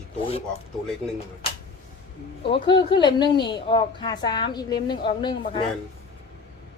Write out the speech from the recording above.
อีกตัวหนึงออกตัวเลขหนึ่ง โอ้คือเล่มหนึ่งนี่ออก53อีกเล่มหนึ่งออกหนึ่งบ่คะ แม่น